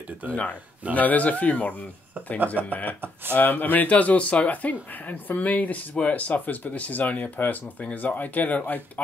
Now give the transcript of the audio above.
Did they? No, there's a few modern things in there. I mean, it does also, I think, and for me, this is where it suffers, but this is only a personal thing, is that I